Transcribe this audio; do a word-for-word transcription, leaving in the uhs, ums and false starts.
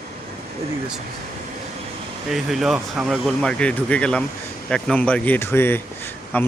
এদিকে। এই হইল, আমরা গোল মার্কেটে ঢুকে গেলাম এক নম্বর গেট হয়ে। আমরা।